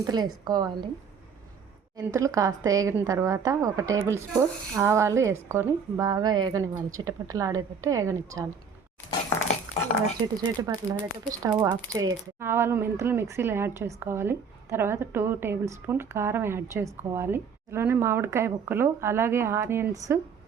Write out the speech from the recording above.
మెంతులు వేసుకోవాలి. మెంతులు కాస్త వేగిన తర్వాత 1 టేబుల్ స్పూన్ ఆవాలు వేసుకొని బాగా వేగనివ్వాలి. చిటపటలాడేటట్టు వేగనిచ్చాలి. ఇలా చిటపటలాడేటప్పుడు స్టవ్ ఆఫ్ చేసేసి ఆవాలు మెంతులు మిక్సీలో యాడ్ చేసుకోవాలి. తర్వాత 2 టేబుల్ స్పూన్ కారం యాడ్ చేసుకోవాలి. అందులోనే మామిడికాయ ముక్కలు అలాగే ఆనియన్స్.